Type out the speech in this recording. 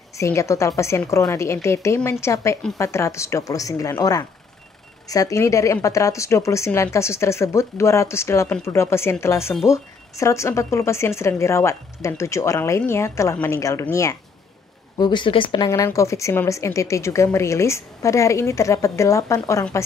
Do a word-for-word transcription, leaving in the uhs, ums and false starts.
Sehingga total pasien corona di N T T mencapai empat ratus dua puluh sembilan orang. Saat ini dari empat ratus dua puluh sembilan kasus tersebut, dua ratus delapan puluh dua pasien telah sembuh, seratus empat puluh pasien sedang dirawat, dan tujuh orang lainnya telah meninggal dunia. Gugus Tugas Penanganan COVID sembilan belas N T T juga merilis pada hari ini terdapat delapan orang pasien.